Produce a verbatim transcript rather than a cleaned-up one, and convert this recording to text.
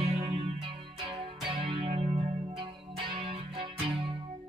(no speech)